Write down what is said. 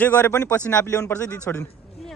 जे गरे पनि पछि नापी ल्याउनु पर्छ दिदी, छोडिदिनु।